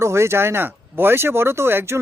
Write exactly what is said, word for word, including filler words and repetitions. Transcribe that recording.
হয়ে যায় না। বয়সে বড় তো একজন।